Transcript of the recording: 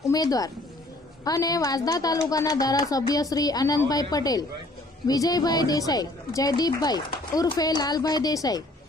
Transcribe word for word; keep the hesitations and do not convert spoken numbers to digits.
ઉમેદવાર અને વાંસદા તાલુકાના ધારાસભ્ય શ્રી આનંદભાઈ પટેલ, વિજયભાઈ દેસાઈ, જયદીપભાઈ ઉર્ફે લાલભાઈ દેસાઈ.